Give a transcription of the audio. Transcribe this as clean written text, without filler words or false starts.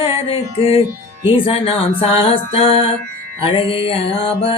ஈசனாம் சாஸ்தா அழகிய.